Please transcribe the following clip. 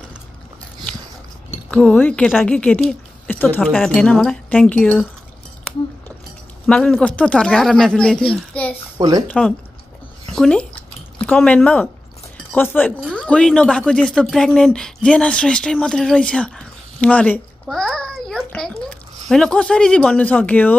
को हो है, केटा कि केटी? यस्तो थर्काएको थिएन मलाई। Thank you. मलाई पनि कस्तो थर्काएर म्यासेज लेखेको थियो। कसले? कुनै कमेन्टमा कस्तो कोही नभएको जस्तो प्रेग्नेन्ट जेना श्रेष्ठै मात्रै रहेछ अरे। What? You're pregnant? होइन, कसरी चाहिँ भन्नु सक्यो?